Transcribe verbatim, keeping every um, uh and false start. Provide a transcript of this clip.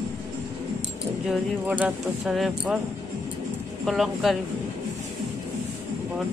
জরি বর্ডার তসরের পর কলমকারি।